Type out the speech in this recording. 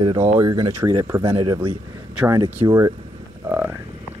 At all, or you're going to treat it preventatively, trying to cure it.